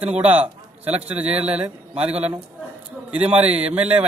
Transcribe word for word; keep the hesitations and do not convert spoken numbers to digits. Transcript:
కూడా సెలెక్ట్ చేయలేదు మాదిగలను. ఇది మరి ఎమ్మెల్యే.